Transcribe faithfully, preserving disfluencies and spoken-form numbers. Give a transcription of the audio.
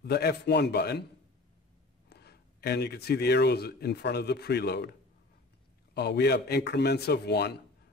The F one button, and you can see the arrows in front of the preload. Uh, we have increments of one.